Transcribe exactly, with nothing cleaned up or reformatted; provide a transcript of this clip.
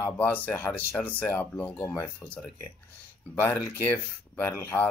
आबाद से, हर शर से आप लोगों को महफूज रखे। बहरल कैफ बहरहाल।